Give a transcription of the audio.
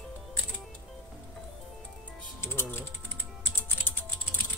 Store.